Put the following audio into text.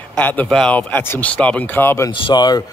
At the valve, at some stubborn carbon. So